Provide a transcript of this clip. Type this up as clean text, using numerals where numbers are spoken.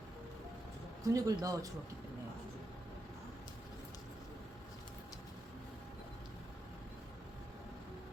근육을 넣어 주었기 때문에.